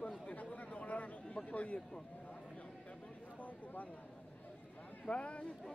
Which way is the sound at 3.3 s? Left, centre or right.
Left.